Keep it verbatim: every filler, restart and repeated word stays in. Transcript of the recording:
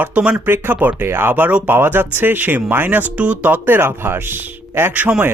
বর্তমান প্রেক্ষাপটে আবারও পাওয়া যাচ্ছে সেই মাইনাস টু তত্ত্বের আভাস। এক সময়ে।